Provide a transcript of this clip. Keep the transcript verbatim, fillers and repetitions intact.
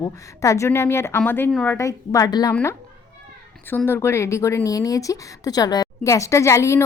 তার জন্যে আমি আর আমাদের নোড়াটাই বাটলাম না, সুন্দর করে রেডি করে নিয়ে নিয়েছি। তো চলো গ্যাসটা জ্বালিয়ে।